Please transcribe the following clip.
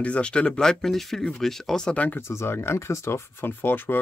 An dieser Stelle bleibt mir nicht viel übrig, außer Danke zu sagen an Christoph von Forgeworks.